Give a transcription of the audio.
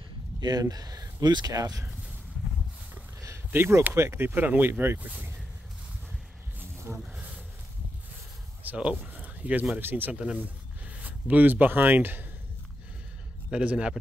And Blue's calf, they grow quick. They put on weight very quickly. So, oh, you guys might have seen something in Blue's behind. That is an appetite.